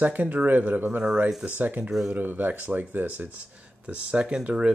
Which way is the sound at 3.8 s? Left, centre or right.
Right.